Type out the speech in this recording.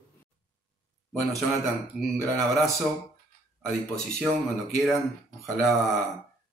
Bueno, Jonathan, un gran abrazo, a disposición cuando quieran. Ojalá.